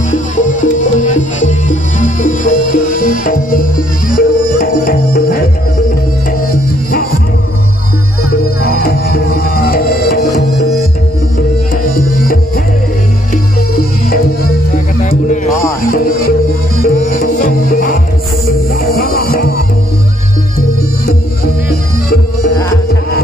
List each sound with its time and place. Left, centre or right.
0.1 s music: left
8.6 s music: left
13.7 s music: left
15.8 s music: left
18.9 s music: left